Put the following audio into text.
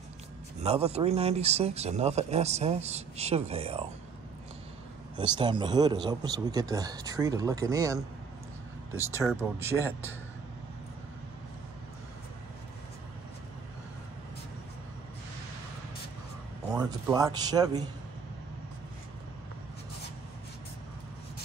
Another 396, another SS Chevelle. This time the hood is open, so we get the treat of looking in. This turbojet. Orange block Chevy.